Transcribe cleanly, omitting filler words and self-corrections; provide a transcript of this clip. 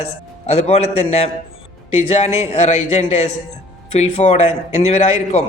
അതുപോലെ തന്നെ Tijjani റൈജൻഡേഴ്സ്, Phil Foden എന്നിവരായിരിക്കും.